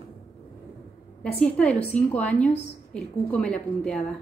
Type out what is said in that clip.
La siesta de los 5 años, el cuco me la punteaba.